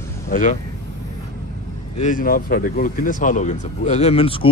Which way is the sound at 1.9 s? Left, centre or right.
Left.